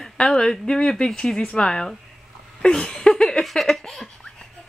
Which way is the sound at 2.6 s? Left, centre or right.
Centre.